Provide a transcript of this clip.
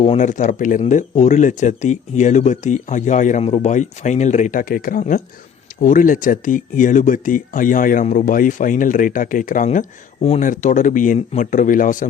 Owner தரப்பிலிருந்து 1,75,000 ரூபாய் final ரேட்டாக கேட்குறாங்க. 1,75,000 ரூபாய் ஃபைனல் ரேட்டாக கேட்குறாங்க. ஓனர் தொடர்பு எண் மற்றும் விலாசம்.